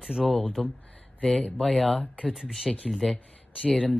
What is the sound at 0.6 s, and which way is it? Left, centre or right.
Speech, centre.